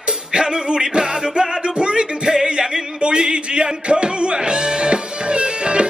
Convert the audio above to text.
아무리 봐도 봐도 붉은 태양은 보이지 않고.